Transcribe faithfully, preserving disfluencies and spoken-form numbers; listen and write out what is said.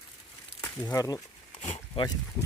І гарно. Ай,